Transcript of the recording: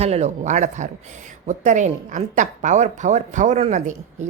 వాడతారు. ఉత్తరేణి అంత power power power ఉన్నది. ఈ.